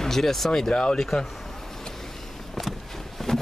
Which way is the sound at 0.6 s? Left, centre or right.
Left.